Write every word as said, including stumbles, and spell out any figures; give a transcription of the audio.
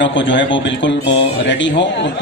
को जो है वो बिल्कुल वो रेडी हो उनको।